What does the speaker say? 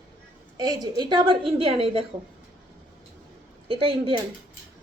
এই যে এটা আবার ইন্ডিয়ান, এই দেখো এটা ইন্ডিয়ান।